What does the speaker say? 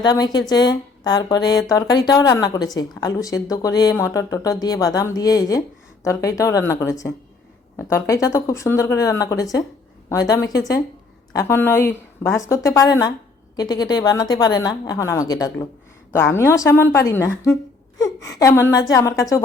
ময়দা মেখেছে, তারপরে তরকারিটাও রান্না করেছে, আলু সেদ্ধ করে মটর টটর দিয়ে বাদাম দিয়ে এই যে তরকারিটাও রান্না করেছে। তরকারিটা তো খুব সুন্দর করে রান্না করেছে, ময়দা মেখেছে। এখন ওই ভাজ করতে পারে না, কেটে কেটে বানাতে পারে না, এখন আমাকে ডাকলো। তো আমিও সেমন পারি না, এমন না যে আমার কাছেও।